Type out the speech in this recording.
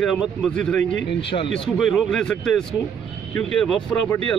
क़यामत मस्जिद रहेंगी, इसको कोई रोक नहीं सकते इसको, क्योंकि वक्फ प्रॉपर्टी।